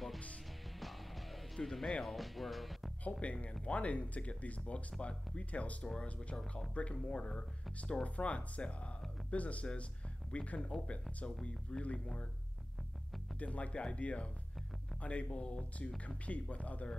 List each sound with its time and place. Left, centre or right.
0.7 s music: centre
2.0 s speech: centre
3.0 s speech: left
13.4 s speech: left
16.3 s speech: left